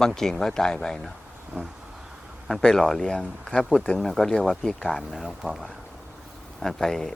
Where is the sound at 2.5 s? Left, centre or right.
Centre.